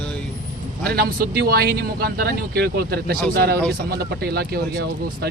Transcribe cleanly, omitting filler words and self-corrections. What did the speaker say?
ಅಂದ್ರೆ ನಮ್ಮ ಸುದ್ದಿ ವಾಹಿನಿ ಮುಖಾಂತರ ನೀವು ಕೇಳ್ಕೊಳ್ತಾರೆ ತಹಶೀಲ್ದಾರ್ ಅವರಿಗೆ, ಸಂಬಂಧಪಟ್ಟ ಇಲಾಖೆಯವರಿಗೆ ಹಾಗೂ ಸ್ಥಳೀಯ.